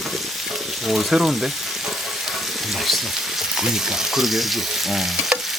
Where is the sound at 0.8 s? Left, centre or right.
Centre.